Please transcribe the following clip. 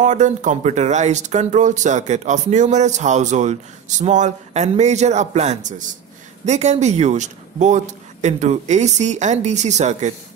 Modern computerized control circuit of numerous household, small and major appliances. They can be used both into AC and DC circuit.